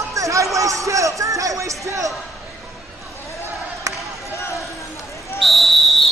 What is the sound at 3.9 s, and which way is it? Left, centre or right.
Basketball bounce, right.